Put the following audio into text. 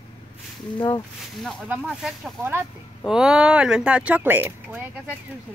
No. No, hoy vamos a hacer chocolate. Oh, el mentado chocolate. Hoy hay que hacer.